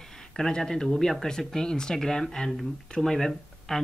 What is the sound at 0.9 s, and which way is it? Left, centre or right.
Speech, centre.